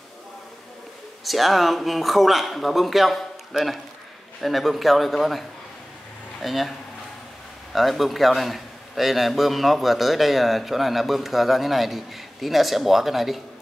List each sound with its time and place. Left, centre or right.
1.2 s a man's voice: centre
6.4 s a man's voice: centre
7.7 s a man's voice: centre